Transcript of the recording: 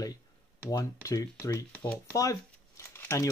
1, 2, 3, 4, 5. And you'll